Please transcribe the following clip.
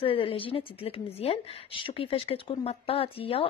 العجينة تدلك مزيان. شفتوا كيفاش كتكون مطاطيه.